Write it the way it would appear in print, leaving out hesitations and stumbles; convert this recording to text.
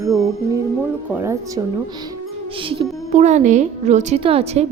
রোগ নির্মূল করার জন্য শিবপুরাণে রচিত আছে।